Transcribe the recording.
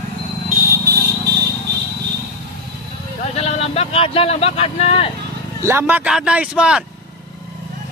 चल चल, लंबा काटना, लंबा काटना है, लंबा काटना इस बार।